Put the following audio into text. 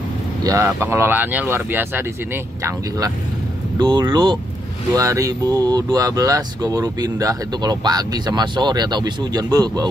Ya, pengelolaannya luar biasa di sini, canggih lah. Dulu 2012 gue baru pindah itu kalau pagi sama sore atau habis hujan, bau.